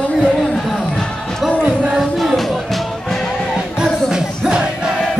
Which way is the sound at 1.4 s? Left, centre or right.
Centre.